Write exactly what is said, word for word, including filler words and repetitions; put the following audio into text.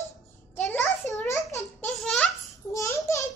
चलो शुरू करते हैं।